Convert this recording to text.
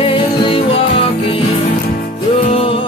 Walking.